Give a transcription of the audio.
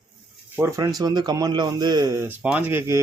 ஒரு ஃப்ரெண்ட்ஸ் வந்து கமெண்டில் வந்து ஸ்பாஞ்ச் கேக்கு.